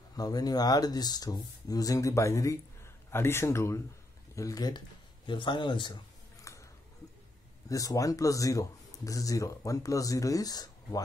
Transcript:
Now when you add these two using the binary addition rule, you'll get your final answer. This 1 plus 0, this is 0. 1 plus 0 is 1.